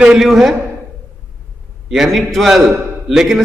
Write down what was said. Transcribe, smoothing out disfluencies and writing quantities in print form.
Value है यानी 12, लेकिन।